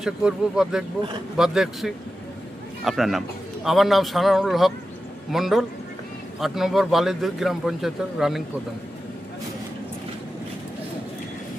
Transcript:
করবো বা দেখবো বা দেখছি। আপনার নাম? আমার নাম সানাউল হক মণ্ডল, 8 নম্বর বালিদুই গ্রাম পঞ্চায়েতের রানিং প্রধান।